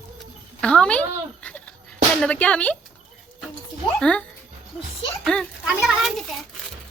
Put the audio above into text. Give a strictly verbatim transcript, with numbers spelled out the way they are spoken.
ആമി, എന്നതൊക്കെയാ ആമി? ആ? ആ.